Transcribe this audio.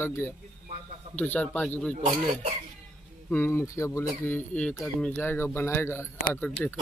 लग गया। 2-4-5 रोज पहले मुखिया बोले कि एक आदमी जाएगा बनाएगा, आकर देख।